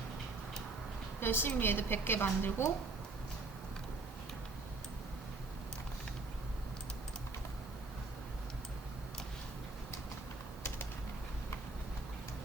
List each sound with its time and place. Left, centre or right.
1.2 s a woman's voice: left